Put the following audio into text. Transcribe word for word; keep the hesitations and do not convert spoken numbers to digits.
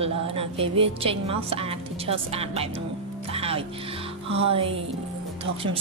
Color ណាគេវាចេញមកស្អាត teacher ស្អាតបែបហ្នឹងទៅហើយហើយថតខ្ញុំ។